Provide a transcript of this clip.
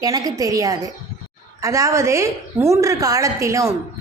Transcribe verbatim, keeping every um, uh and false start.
எனக்கு தெரியாது. அதாவது மூன்று காலத்திலும்.